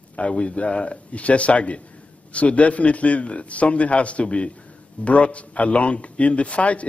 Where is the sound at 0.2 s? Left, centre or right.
Left.